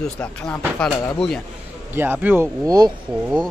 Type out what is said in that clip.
Do'stlar, qalampir faralar bo'lgan. Gap yo'q. Oho.